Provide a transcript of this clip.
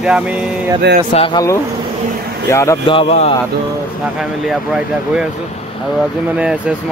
এতিয়া আমি ইয়াতে চাহ খালোঁ, যাদৱ ধাবা। তো চাহ খাই মেলি ইয়াৰ পৰা এতিয়া গৈ আছোঁ। আৰু আজি মানে চেচ।